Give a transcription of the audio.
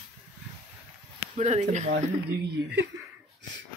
बड़ा देख।